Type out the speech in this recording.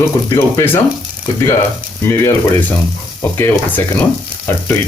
కొద్దిగా ఉప్పేసాం, కొద్దిగా మిరియాలు పొడేసాం. ఒకే ఒక సెకండ్ అటు.